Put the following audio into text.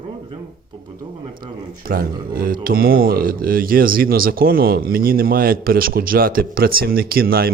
Він побудований певним чином. Правильно. Регламентований Тому наказом. є згідно закону, мені не мають перешкоджати працівники.